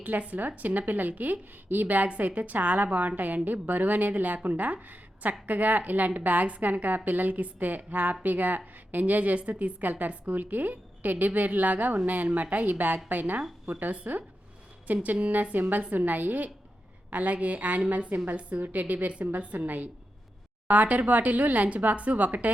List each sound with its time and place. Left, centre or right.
0.0 s a woman's voice: right